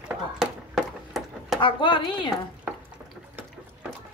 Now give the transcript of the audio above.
Ó. Agorinha,